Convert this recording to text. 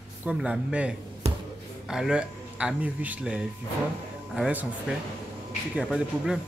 Comme la mère à leur ami riche, les vivante avec son frère, c'est qu'il n'y a pas de problème.